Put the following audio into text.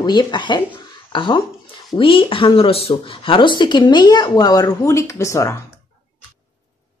ويبقى حلو اهو. وهنرصه، هرص كمية واوريهولك بسرعة.